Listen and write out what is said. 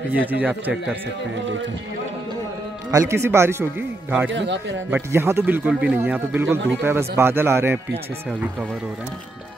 ये चीज़ आप चेक कर सकते हैं। देखें हल्की सी बारिश होगी घाट में, बट यहाँ तो बिल्कुल भी नहीं है, यहाँ तो बिल्कुल धूप है, बस बादल आ रहे हैं पीछे से, अभी कवर हो रहे हैं।